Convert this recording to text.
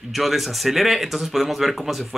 Yo desaceleré, entonces podemos ver cómo se fue.